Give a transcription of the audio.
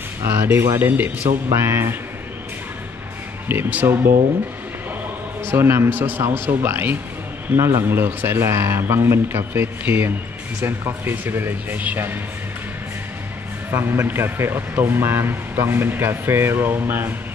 Đi qua đến điểm số 3, điểm số 4, số 5, số 6, số 7. Nó lần lượt sẽ là văn minh cà phê thiền, Zen Coffee Civilization, văn minh cà phê Ottoman, văn minh cà phê Roman.